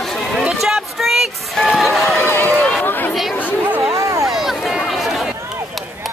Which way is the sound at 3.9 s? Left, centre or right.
Right.